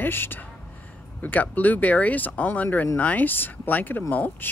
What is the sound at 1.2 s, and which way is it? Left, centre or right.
Speech, left.